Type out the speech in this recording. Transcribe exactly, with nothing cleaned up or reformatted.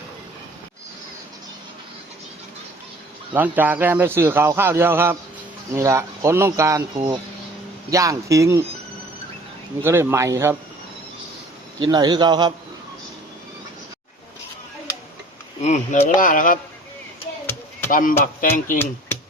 หลังจากแล่นไปซื้อข้าวข้าวเดียวครับ นี่แหละผลของการถูก ย่างทิ้ง มันก็เลยใหม่ครับ กินอะไรคือเก่าครับ อืมได้เวลาแล้วครับ ตำบักแตงจริง